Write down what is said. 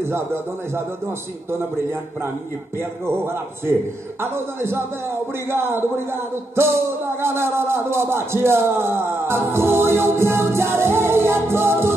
Isabel, Dona Isabel deu uma cintona brilhante pra mim de pedra que eu vou falar pra você. Alô, Dona Isabel, obrigado, obrigado, toda a galera lá do Abatiá. Fui um grão de areia todo.